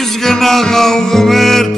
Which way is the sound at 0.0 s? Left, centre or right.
Centre.